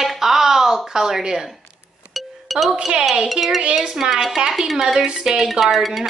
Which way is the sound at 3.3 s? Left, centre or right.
Centre.